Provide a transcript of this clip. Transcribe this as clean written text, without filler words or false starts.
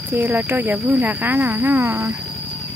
Ces los rau cov vwg nram qab no.